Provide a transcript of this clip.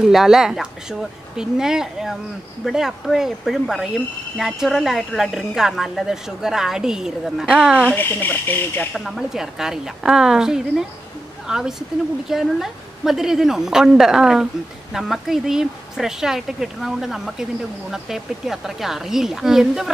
അല്ലേ? ഇല്ല. പിന്നെ ഇവിടെ അപ്പ എപ്പോഴും പറയും നാച്ചുറൽ ആയിട്ടുള്ള ഡ്രിങ്കാ നല്ലത്, ഷുഗർ ആഡ് ചെയ്യരുതെന്ന്, മാമ്പഴത്തിന് പ്രത്യേകിച്ച്. അപ്പം നമ്മൾ ചേർക്കാറില്ല. പക്ഷെ ഇതിന് ആവശ്യത്തിന് കുടിക്കാനുള്ള മധുരം ഇതിനുണ്ട്. ഉണ്ട്. നമുക്ക് ഇത് ഈ ഫ്രഷ് ആയിട്ട് കിട്ടണ കൊണ്ട് നമുക്ക് ഇതിന്റെ ഗുണത്തെ പറ്റി അത്രയ്ക്ക് അറിയില്ല. എന്ത്.